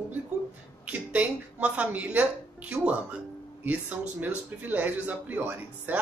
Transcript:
Público que tem uma família que o ama. E esses são os meus privilégios a priori, certo?